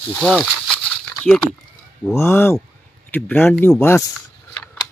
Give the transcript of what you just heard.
Wow, কি এটি? Wow, এটি ব্র্যান্ড নিউ বাস।